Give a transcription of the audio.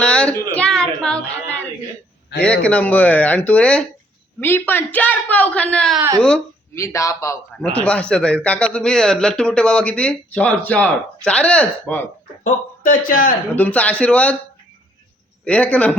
चार पाव खाणार. एक नंबर. आणि तू रे? मी पण चार पाव खाणार. तू? मी 10 पाव खाणार. मग तू भाषात आहे. काका, तुम्ही लट्टू मोठे बाबा किती? चार चार. चारच? बस. फक्त चार. तुमचा आशीर्वाद एक नंबर.